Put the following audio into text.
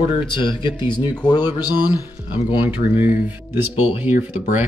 In order to get these new coilovers on, I'm going to remove this bolt here for the bracket.